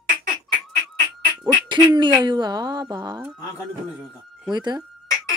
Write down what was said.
वो ठिंडी आयु आ बा। वही तो।